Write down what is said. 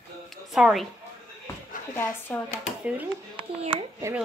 Sorry. Okay guys, so I got the food in here. They really